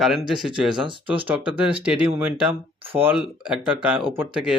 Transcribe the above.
Current যে situations, তো স্টকটাতে steady momentum, ফল একটা ওপর থেকে।